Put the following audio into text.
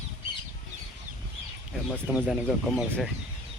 એ મસ્ત મજાનું જો કમળ છે.